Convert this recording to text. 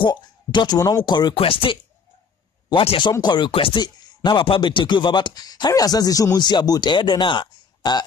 Kɔ Dortmund na wɔn kɔ request, wate ɛsɛ wɔn kɔ request na papa bɛ take over, but Henry Asensi so mu nsi about ɛyɛ dɛ na.